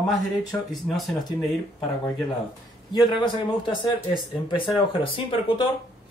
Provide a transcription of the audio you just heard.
Más derecho y no se nos tiende a ir para cualquier lado. Y otra cosa que me gusta hacer es empezar el agujero sin percutor.